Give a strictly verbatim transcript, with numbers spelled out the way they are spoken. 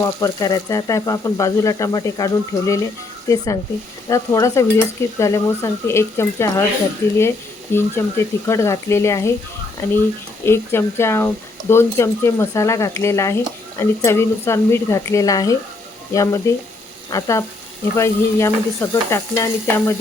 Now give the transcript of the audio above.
वापर करायचा. आता आपण बाजूला टमाटे काढून ठेवलेले ते सांगते. आता थोडासा व्हिडिओ स्किप झाल्यामुळे सांगते. एक चमचा हळद घातलेली आहे, तीन चमचे तिखट घातलेले आहे आणि एक चमचा दोन चमचे मसाला घातलेला आहे आणि चवीनुसार मीठ घातलेलं आहे यामध्ये. आता हे पाहिजे, हे यामध्ये सगळं टाकलं आणि त्यामध्ये.